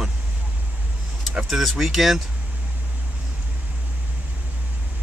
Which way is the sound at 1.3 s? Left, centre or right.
Centre.